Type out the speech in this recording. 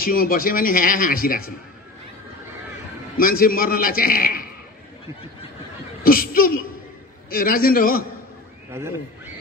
आइसियुमा बस्यो भने ह्या हाँसिरहेछन्। मान्छे मर्न लाग्छ, कस्तो। ए राजेन्द्र हो।